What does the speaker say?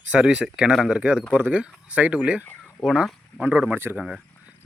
Service கிணறு அங்கே இருக்குது. அதுக்கு போகிறதுக்கு சைட்டுக்குள்ளேயே ஓனாக மண் ரோடு மடிச்சிருக்காங்க.